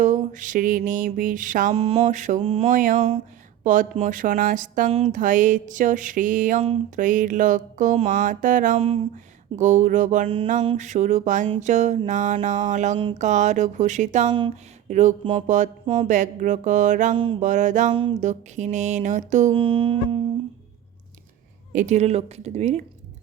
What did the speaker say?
শ্রীনিবিসাম্য সৌম্যয় পদ্মসনাস্তং ধ্যায়েচ্চ শ্রিয়ং ত্রৈলোক্যমাতরম গৌরবর্ণং সুরূপাঞ্চ নানালঙ্কারভূষিতাং রুক্মপদ্মব্যাঘ্রকরাং বরদাং দক্ষিণেন তুং। এটি হলো লক্ষ্মী দেবীর।